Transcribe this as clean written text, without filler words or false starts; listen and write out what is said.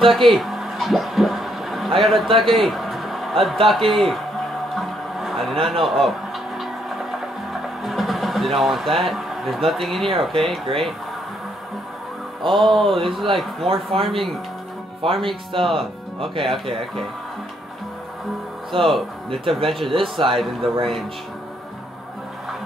Ducky! I got a ducky! A ducky! I did not know. Oh. Did not want that. There's nothing in here. Okay, great. Oh, this is like more farming stuff. Okay, okay, okay. So, let's adventure this side in the ranch.